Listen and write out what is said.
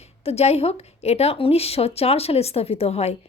তো যাই হোক, এটা 1904 সালে স্থাপিত হয়।